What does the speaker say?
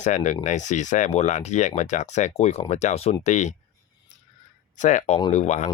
แซ่หนึ่งในสี่แซ่โบราณที่แยกมาจากแซ่กุ้ยของพระเจ้าซุ่นตี้ แซ่อ๋องหรือหวาง